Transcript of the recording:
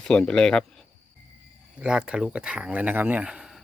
ส่วนไปเลยครับ รากทะลุกระถางเลยนะครับ เนี่ย